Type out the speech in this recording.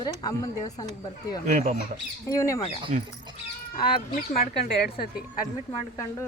ಅಮ್ಮನ ದೇವಸ್ಥಾನಕ್ಕೆ ಬರ್ತೀವಿ ಅಂತ. ಇವನೇ ಮಗ? ಇವನೇ ಮಗ. ಅಡ್ಮಿಟ್ ಮಾಡ್ಕೊಂಡು ಎರಡು ಸತಿ ಅಡ್ಮಿಟ್ ಮಾಡ್ಕೊಂಡು.